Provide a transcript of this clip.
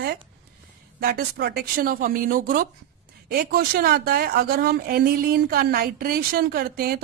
है, that is protection of amino group. एक question आता है, अगर हम एनिलीन का नाइट्रेशन करते हैं तो